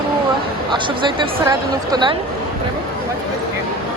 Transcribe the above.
А щоб зайти всередину в тунель, треба купувати квитки.